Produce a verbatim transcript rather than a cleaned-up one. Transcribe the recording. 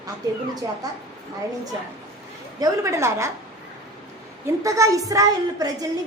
ఆ తెగులు చేత మరణించారు. దేవుని బిడ్డలారా, ఇంతగా ఇస్రాయేల్ ప్రజల్ని.